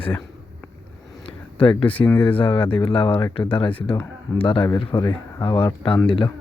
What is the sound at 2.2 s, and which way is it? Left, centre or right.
Speech, left.